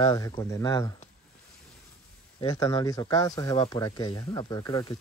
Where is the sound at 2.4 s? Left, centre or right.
Centre.